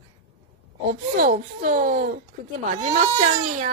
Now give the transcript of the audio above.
없어, 없어. 그게 마지막 장이야.